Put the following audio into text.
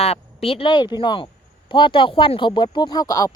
ปิดเลยพี่น้อง พอแต่ควันเขาเบิดปุ๊บ เฮาก็เอา